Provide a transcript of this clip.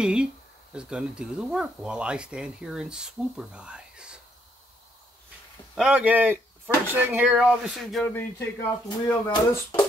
He is going to do the work while I stand here and supervise. Okay, first thing here obviously is going to be take off the wheel. Now this